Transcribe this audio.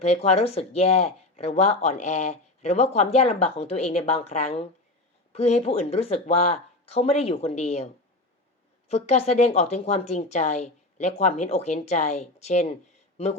เผยความรู้สึกแย่ หรือว่าอ่อนแอ หรือว่าความยากลำบากของตัวเองในบางครั้ง เพื่อให้ผู้อื่นรู้สึกว่าเขาไม่ได้อยู่คนเดียว ฝึกการแสดงออกถึงความจริงใจ และความเห็นอกเห็นใจ เช่น เมื่อ